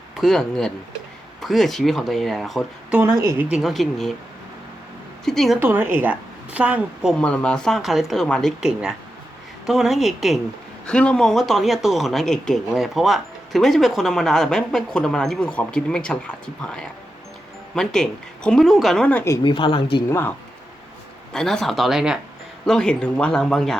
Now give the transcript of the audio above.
เพื่อเงิน เพื่อชีวิตของตัวเองในอนาคต ตัวนางเอกจริงๆก็คิดอย่างนี้ ที่จริงแล้วตัวนางเอกอะสร้างปมมันมาสร้าง character มาได้เก่งนะ ตัวนางเอกเก่ง คือเรามองว่าตอนนี้ตัวของนางเอกเก่งเลย เพราะว่าถึงแม้จะเป็นคนธรรมดาแต่แม่งเป็นคนธรรมดาที่เป็นความคิดที่แม่งฉลาดที่ผายอะมันเก่ง ผมไม่รู้กันว่านางเอกมีพลังจริงหรือเปล่า แต่หน้าสาวตอนแรกเนี่ย เราเห็นถึงพลังบางอย่าง